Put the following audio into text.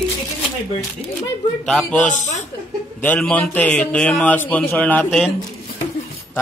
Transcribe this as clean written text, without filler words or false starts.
My birthday. Tapos, Del Monte, ito yung mga sponsor natin.